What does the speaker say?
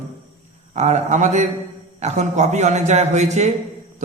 আর আমাদের এখন কপি অনেক জায়গায় হয়েছে।